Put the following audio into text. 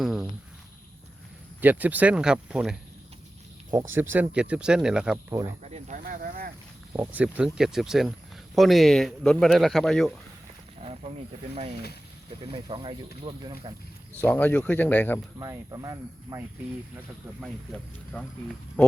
70 เซนครับพวกนี้60 เซน70 เซนนี่แหละครับพวกนี้ กระเด็นถอยมาถอยมา 60ถึง70 เซนพวกนี้ดนมาได้แล้วครับ อายุ พวกนี้จะเป็นไม้สองอายุร่วมอยู่น้ำกัน สองอายุคือจังไดครับ ไม้ประมาณไม้ปีแล้วก็เกือบไม้เกือบ2 ปี โอ